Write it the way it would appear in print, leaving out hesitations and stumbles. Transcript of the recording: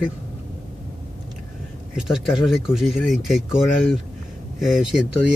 Estas casas se consiguen en Cape Coral 110.